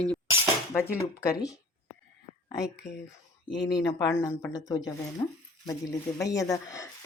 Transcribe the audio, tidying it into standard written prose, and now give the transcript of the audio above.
ಬಜಿಲ್ upkari hike ಏನೇನ ಪಾಡ್ನಂದ್ ಪಂಡ ತೋಜವೇನು. ಬಜಿಲಿದೆ ಬಯ್ಯದ.